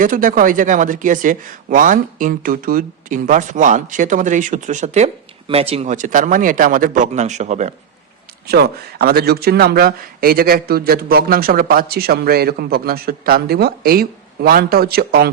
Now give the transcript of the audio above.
যেহেতু দেখো এই জায়গায় আমাদের কি আছে 1 ইন্টু 2 ইনভার্স 1, সেহেতু আমাদের এই সূত্রের সাথে ম্যাচিং হচ্ছে, তার মানে এটা আমাদের ভগ্নাংশ হবে। সো আমাদের যোগ চিহ্ন আমরা এই জায়গায় একটু যেহেতু ভগ্নাংশ আমরা পাচ্ছি, আমরা এরকম ভগ্নাংশ টান দিব। এই ওয়ানটা হচ্ছে।